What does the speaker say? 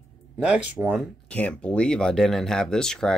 Next one, can't believe I didn't have this crack.